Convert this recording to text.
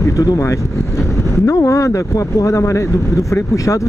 E tudo mais. Não anda com a porra da mané, do freio puxado.